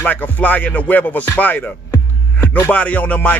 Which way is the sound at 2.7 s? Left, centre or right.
Left.